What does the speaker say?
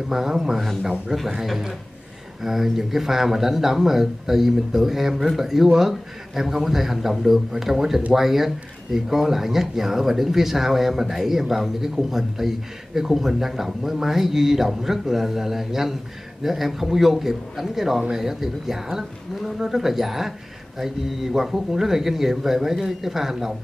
Máu mà hành động rất là hay. Những cái pha mà đánh đấm mà tại vì mình tưởng em rất là yếu ớt, em không có thể hành động được, và trong quá trình quay á thì có lại nhắc nhở và đứng phía sau em mà đẩy em vào những cái khung hình, tại vì cái khung hình đang động với máy di động rất là nhanh, nếu em không có vô kịp đánh cái đòn này á, thì nó giả lắm, nó rất là giả. Tại vì Hoàng Phúc cũng rất là kinh nghiệm về mấy cái pha hành động.